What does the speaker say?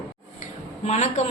வணக்கம்.